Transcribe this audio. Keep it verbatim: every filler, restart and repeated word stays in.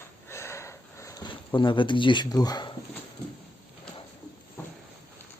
Bo nawet gdzieś był.